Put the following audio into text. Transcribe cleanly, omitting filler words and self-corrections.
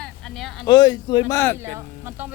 อันเนี้ย เอ้ย สวยมาก มันต้อง